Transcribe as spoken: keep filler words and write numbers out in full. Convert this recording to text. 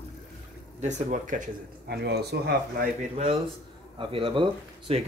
This is what catches it. And we also have live bait wells available, so you